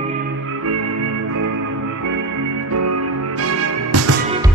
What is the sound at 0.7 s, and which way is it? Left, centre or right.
Music, right.